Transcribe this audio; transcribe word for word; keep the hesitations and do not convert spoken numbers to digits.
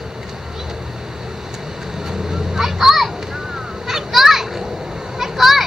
할 걸! 할 걸! 할 걸!